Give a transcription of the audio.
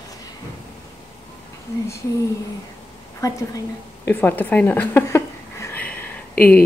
Și foarte faină. E foarte faină. E.